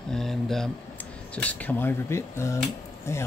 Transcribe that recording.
And just come over a bit. Now